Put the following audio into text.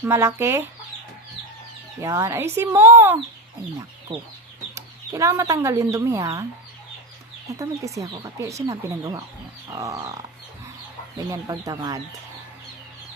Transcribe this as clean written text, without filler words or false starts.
Malaki. Yan. Ayusin mo! Ay, nako. Kailangan matanggal yung dumi, ha. Natamad kasi ako. Kaya siya na pinagawa ko. Oh, ganyan pagtamad.